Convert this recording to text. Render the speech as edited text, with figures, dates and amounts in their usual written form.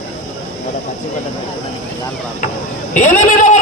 8వ.